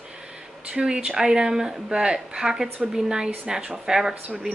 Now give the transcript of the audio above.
to each item, but pockets would be nice, natural fabrics would be